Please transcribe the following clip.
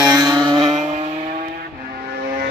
(no speech)